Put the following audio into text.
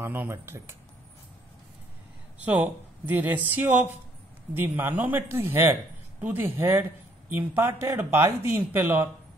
Manometric. So the ratio of the manometric head to the head imparted by the impeller.